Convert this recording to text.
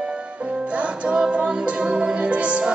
Daar op pontoon, het is.